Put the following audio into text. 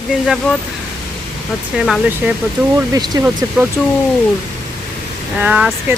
দিন যাবৎ হচ্ছে মালয়েশিয়ায় প্রচুর বৃষ্টি হচ্ছে, প্রচুর। আজকে।